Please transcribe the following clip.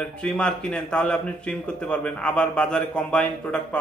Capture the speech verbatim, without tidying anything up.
Trimmer কিনেন তাহলে আপনি ট্রিম করতে পারবেন। আবার বাজারে কম্বাইন প্রোডাক্ট।